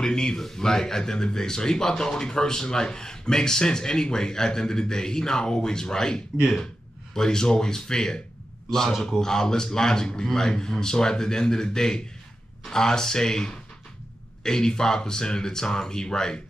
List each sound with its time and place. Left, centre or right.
0.0 s a man's voice: centre